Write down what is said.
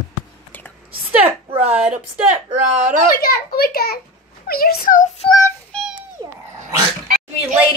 Step right up, step right up. Oh my god, oh my god. Oh, you're so fluffy. Me lady.